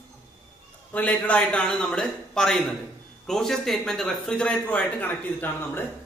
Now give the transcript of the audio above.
Related ആയിട്ടാണ് നമ്മൾ പറയുന്നത്. ക്ലോഷ്യസ് സ്റ്റേറ്റ്മെന്റ് റെഫ്രിജറേറ്ററുമായിട്ട് കണക്ട് ചെയ്തിട്ടാണ് നമ്മൾ.